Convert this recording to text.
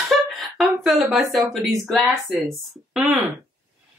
I'm feeling myself with these glasses.